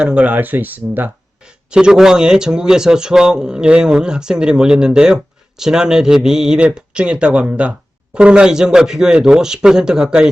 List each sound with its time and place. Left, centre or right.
0.0 s speech: centre
1.5 s speech: centre